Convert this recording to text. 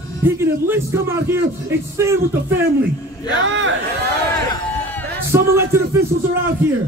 He can at least come out here and stand with the family. Some elected officials are out here.